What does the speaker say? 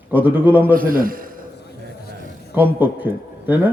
কতটুকু লম্বা ছিলেন? কমপক্ষে, তাই না?